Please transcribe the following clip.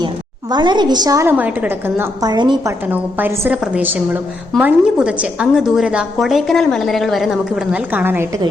വളരെ വിശാലമായിട്ട് കിടക്കുന്ന പഴനി പട്ടണവും പരിസര പ്രദേശങ്ങളും മഞ്ഞ് പുതച്ച് അങ്ങ് ദൂരത കൊടൈക്കനാൽ മലനിരകൾ വരെ നമുക്ക് ഇവിടെ നിന്നാൽ കാണാനായിട്ട് കഴിയും.